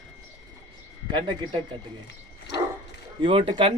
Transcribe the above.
கண்ணை கிட்ட காட்டுங்க. இவன்ட்டு கண்.